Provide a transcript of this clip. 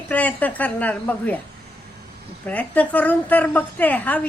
प्रयत्न करणार, बघूया. प्रयत्न करून तर बघते हा.